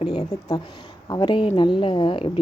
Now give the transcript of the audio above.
கிடையாது. அவரே நல்ல எப்படி.